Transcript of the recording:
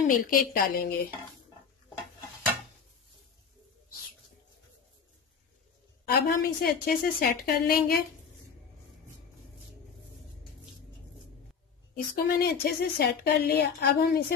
Milk cake डालेंगे। अब हम इसे अच्छे से सेट कर लेंगे। इसको मैंने अच्छे से सेट कर लिया। अब हम इसे